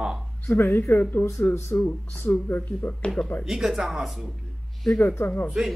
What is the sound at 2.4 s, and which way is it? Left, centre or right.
Speech, left.